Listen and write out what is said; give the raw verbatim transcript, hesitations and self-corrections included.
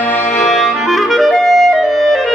(no speech)